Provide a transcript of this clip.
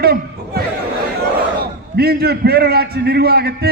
மீஞ்சூர் பேரூராட்சி நிர்வாகத்தில்.